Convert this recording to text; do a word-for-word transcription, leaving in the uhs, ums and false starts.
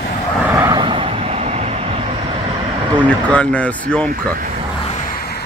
Это уникальная съемка.